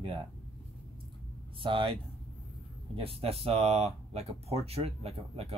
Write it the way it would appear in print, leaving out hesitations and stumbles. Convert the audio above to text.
Look at that. Side. I guess that's like a portrait, like a